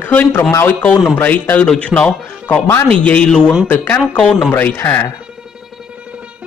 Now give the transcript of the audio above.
ឃើញប្រមោយកូនដំរីទៅដូច្នោះ ក៏បាននិយាយលួងទៅកាន់កូនដំរីថា។